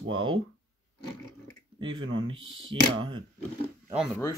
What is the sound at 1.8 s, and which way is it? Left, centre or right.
Speech, centre.